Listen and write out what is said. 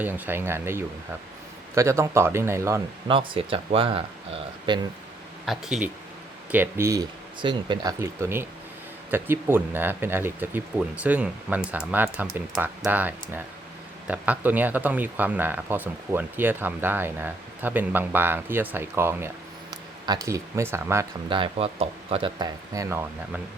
ยังใช้งานได้อยู่นะครับ ก็จะต้องต่อด้วยไนลอน นอกเสียจากว่าเป็น อะคริลิกเกรดดีซึ่งเป็นอะคริลิกตัวนี้ จากญี่ปุ่นนะ เป็นอะคริลิกจากญี่ปุ่น ซึ่งมันสามารถทำเป็นปลั๊กได้นะ แต่ปลั๊กตัวนี้ก็ต้องมีความหนาพอสมควรที่จะทำได้นะ ถ้าเป็นบางๆที่จะใส่กองเนี่ย อะคริลิกไม่สามารถทำได้เพราะว่าตกก็จะแตกแน่นอนนะมัน